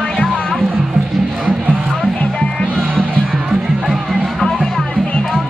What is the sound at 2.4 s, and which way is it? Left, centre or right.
Music, left.